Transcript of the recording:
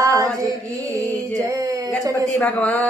की जय। गणपति भगवान।